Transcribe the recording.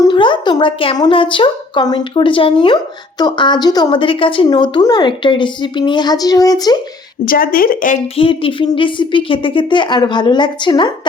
বন্ধুরা, তোমরা কেমন আছো কমেন্ট করে জানিও। তো আজও তোমাদের কাছে নতুন আর একটা রেসিপি নিয়ে হাজির হয়েছি। যাদের একঘেয়ে টিফিন রেসিপি খেতে খেতে আর ভালো লাগছে না,